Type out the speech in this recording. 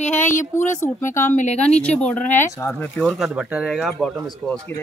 है ये पूरे सूट में काम मिलेगा, नीचे बॉर्डर है, साथ में प्योर का दुपट्टा रहेगा, बॉटम स्कॉच की।